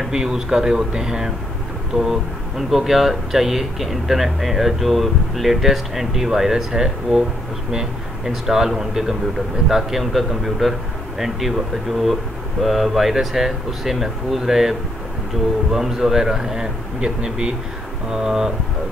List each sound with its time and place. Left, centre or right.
0.1 s speech: centre
2.7 s speech: centre